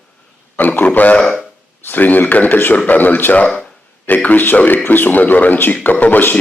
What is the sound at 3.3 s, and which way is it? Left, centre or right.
Speech, left.